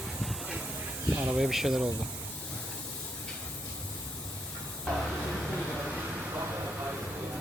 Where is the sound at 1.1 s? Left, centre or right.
Right.